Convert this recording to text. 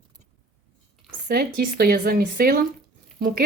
Все, тісто я замісила. Муки.